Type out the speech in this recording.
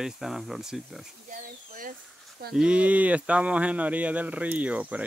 Ahí están las florcitas. Ya después, cuando... Y estamos en la orilla del río. Por ahí.